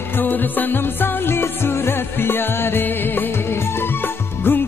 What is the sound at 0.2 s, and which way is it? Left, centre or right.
Music, left.